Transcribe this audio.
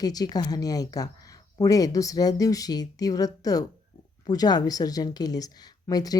कहाणी ऐका. पुढे दुसऱ्या दिवशी ती व्रत पूजा विसर्जन केलीस. मैत्रिणी.